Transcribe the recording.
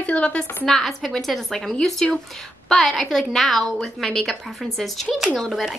I feel about this. It's not as pigmented as like I'm used to, but I feel like now with my makeup preferences changing a little bit, I